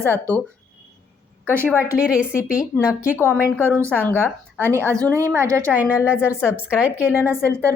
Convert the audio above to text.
जातो. कशी वाटली रेसिपी नक्की कॉमेंट करून सांगा आणि अजूनही माझ्या चॅनलला जर सबस्क्राईब केलं नसेल तर.